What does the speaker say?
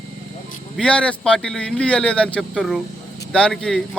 BRS పార్టీలు ఇండ్లు ఇవ్వలేదని చెప్తుర్రు. దానికి.